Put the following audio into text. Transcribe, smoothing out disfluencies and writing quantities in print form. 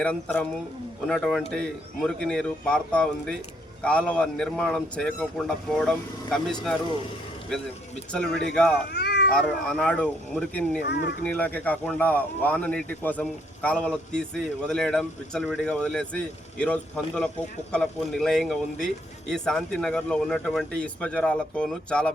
నిరంతరము ఉన్నటువంటి మురికి నీరు పారుతూ ఉంది. కాలువ నిర్మాణం చేయకోకుండా పోవడం, కమిషనరు విచ్చలవిడిగా ఆనాడు మురికి నీళ్ళకే కాకుండా వాన నీటి కోసం కాలువలు తీసి వదిలేయడం, విచ్చలవిడిగా వదిలేసి ఈరోజు పందులకు కుక్కలకు నిలయంగా ఉంది. ఈ శాంతినగర్లో ఉన్నటువంటి ఇసుక జ్వరాలతోనూ చాలా.